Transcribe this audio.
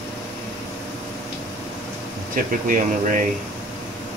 Typically on the Ray,